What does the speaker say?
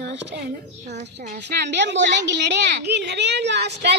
Last है ना, last है। भी हम बोलें गिन रहे हैं, गिन रहे हैं लास्ट।